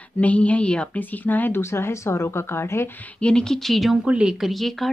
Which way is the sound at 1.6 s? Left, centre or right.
Left.